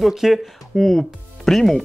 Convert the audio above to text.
Do que o primo.